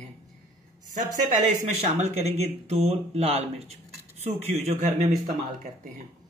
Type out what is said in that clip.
सबसे पहले इसमें शामिल करेंगे 2 लाल मिर्च सूखी हुई जो घर में हम इस्तेमाल करते हैं।